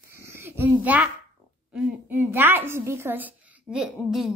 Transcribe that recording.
And that is because the